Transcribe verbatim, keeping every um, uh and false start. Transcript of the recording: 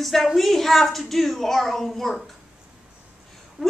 That we have to do our own work.